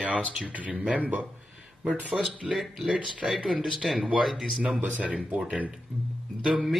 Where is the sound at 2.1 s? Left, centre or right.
Centre.